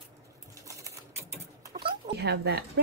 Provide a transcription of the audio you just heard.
We have that.